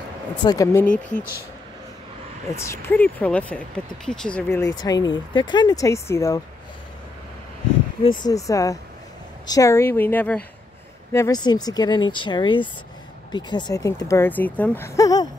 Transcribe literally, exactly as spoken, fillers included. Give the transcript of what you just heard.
It's like a mini peach. It's pretty prolific, but the peaches are really tiny. They're kind of tasty though. This is a cherry. We never, never seem to get any cherries because I think the birds eat them.